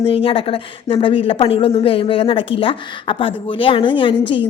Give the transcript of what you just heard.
കഴിഞ്ഞാൽ അടുക്കള നമ്മുടെ വീട്ടിലെ പണികളൊന്നും വേഗം വേഗം നടക്കില്ല. അപ്പോൾ അതുപോലെയാണ് ഞാനും ചെയ്യുന്നത്.